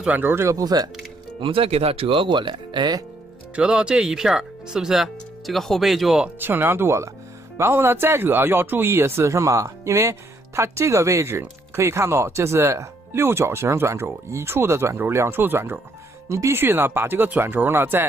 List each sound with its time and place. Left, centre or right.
0.0 s speech: right
0.5 s speech: right
2.7 s speech: right
3.5 s speech: centre
6.4 s speech: right
16.3 s speech: right